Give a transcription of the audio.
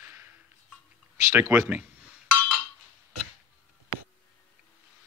Stick with me.